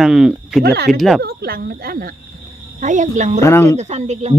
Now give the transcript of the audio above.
Ang kidlap-kidlap. Wala, nagtibuok lang, nag-ana. Hayag lang, murag sandig lang.